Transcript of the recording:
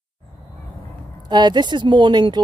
This is Morning